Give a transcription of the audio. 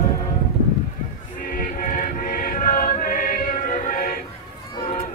See him in a manger laid.